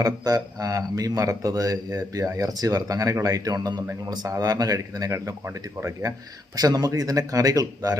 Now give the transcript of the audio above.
മീൻ വറുത്തത്, ഇറച്ചി വറുത്ത അങ്ങനെയൊക്കെയുള്ള ഐറ്റം ഉണ്ടെന്നുണ്ടെങ്കിൽ നമ്മൾ സാധാരണ കഴിക്കുന്നതിനെക്കാട്ടിലും ക്വാണ്ടിറ്റി കുറയ്ക്കുക. പക്ഷേ നമുക്ക് ഇതിന്റെ കറികൾ ധാരാളം.